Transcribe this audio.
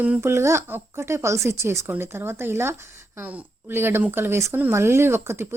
సింపుల్గా ఒక్కటే పల్స్ ఇచ్చేసుకోండి. తర్వాత ఇలా ఉల్లిగడ్డ ముక్కలు వేసుకొని మళ్ళీ ఒక్క తిప్పు.